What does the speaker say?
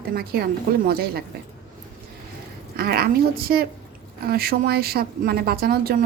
মাখিয়ে রান্না করলে মজাই লাগবে। আর আমি হচ্ছে সময় মানে বাঁচানোর জন্য।